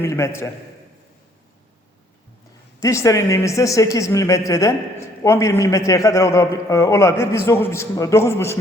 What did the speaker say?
mm. Diş derinliğimizde 8 mm'den 11 mm'ye kadar olabilir. Biz 9,5.